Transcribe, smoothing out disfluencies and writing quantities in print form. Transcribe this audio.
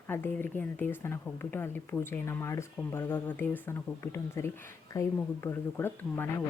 ಆ ದೇವರಿಗೆ ದೇವಸ್ಥಾನಕ್ಕೆ ಹೋಗಿಬಿಟ್ಟು ಅಲ್ಲಿ ಪೂಜೆಯನ್ನು ಮಾಡಿಸ್ಕೊಂಬರೋದು ಅಥವಾ ದೇವಸ್ಥಾನಕ್ಕೆ ಹೋಗ್ಬಿಟ್ಟು ಒಂದು ಸರಿ ಕೈ ಮುಗಿದು ಬರೋದು ಕೂಡ ತುಂಬಾ.